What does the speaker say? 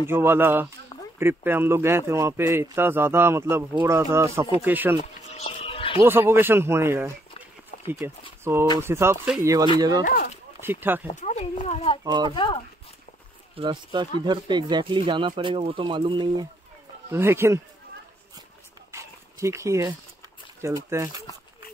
जो वाला ट्रिप पे हम लोग गए थे वहाँ पे इतना ज़्यादा मतलब हो रहा था सफोकेशन, वो सफोकेशन हो नहीं रहा है, ठीक है। सो उस हिसाब से ये वाली जगह ठीक ठाक है। और रास्ता किधर पे एग्जैक्टली जाना पड़ेगा वो तो मालूम नहीं है, लेकिन ठीक ही है, चलते हैं।